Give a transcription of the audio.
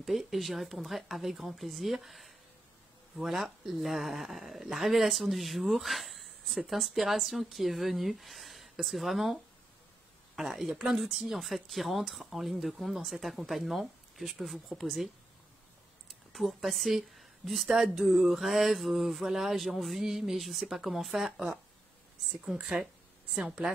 Et j'y répondrai avec grand plaisir. Voilà la révélation du jour, cette inspiration qui est venue, parce que vraiment, voilà, il y a plein d'outils en fait qui rentrent en ligne de compte dans cet accompagnement que je peux vous proposer pour passer du stade de rêve, voilà, j'ai envie, mais je ne sais pas comment faire, ah, c'est concret, c'est en place.